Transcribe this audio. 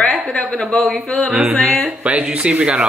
Wrap it up in a bow, you feel what I'm saying? But as you see, we got